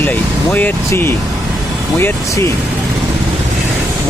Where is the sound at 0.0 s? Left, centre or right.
Left.